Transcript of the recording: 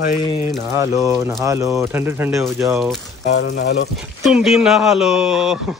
भाई नहा लो नहा लो, ठंडे ठंडे हो जाओ, नहा लो नहा लो, तुम भी नहा लो।